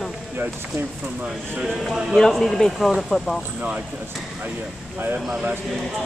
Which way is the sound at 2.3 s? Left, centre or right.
Centre.